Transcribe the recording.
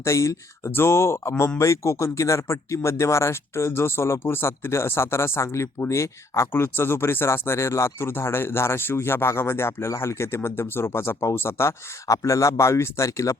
येईल. जो मुंबई कोकण किनारपट्टी, मध्य महाराष्ट्र, जो सोलापूर, सातारा, सांगली, पुणे, अकलूजचा जो परिसर असणार आहे, लातूर, धाराशिव ह्या भागामध्ये आपल्याला हलक्या ते मध्यम स्वरूपाचा पाऊस आता आपल्याला 22 तारखेला.